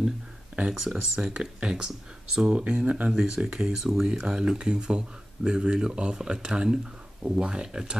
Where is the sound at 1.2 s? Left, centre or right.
Right.